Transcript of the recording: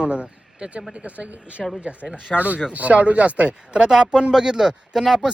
त्याच्यामध्ये कसं आहे की शाडू जास्त आहे ना. शाडू जास्त. शाडू जास्त आहे. तर आता आपण बघितलं त्यांना आपण.